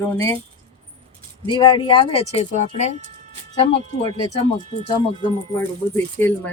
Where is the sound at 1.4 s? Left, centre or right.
Centre.